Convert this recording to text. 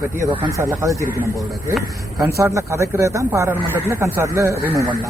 பற்றி ஏதோ கன்சார்ட்ல கதைச்சிருக்கணும் போல இருக்கு. கன்சார்ட்ல கதைக்கிறது தான் பாராளுமன்றத்தில் கன்சார்ட்ல ரிமூவ் பண்ணலாம்.